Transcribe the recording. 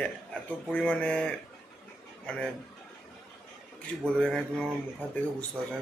এত পরিমাণে মানে কিছু বলতে পারি না, তুমি আমার মুখ হাত দেখে বুঝতে পারছো।